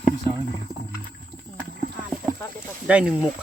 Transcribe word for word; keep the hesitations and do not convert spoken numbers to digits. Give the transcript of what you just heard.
ได้หนึ่งหมก.